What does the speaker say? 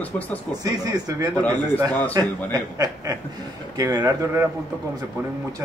Respuestas cortas. Sí, estoy viendo que para darle espacio de manejo. Que en gerardoherrera.com se ponen muchas.